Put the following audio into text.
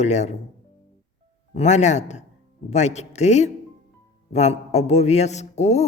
Кольору. Малята, батьки вам обов'язково.